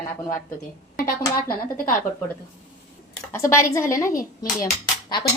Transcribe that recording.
आपण वाटतो ते टाकून वाटलं ना तर ते काळपट पडतं. असं बारीक झालं ना हे मीडियम, तर आपण.